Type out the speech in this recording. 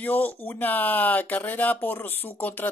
Una carrera por su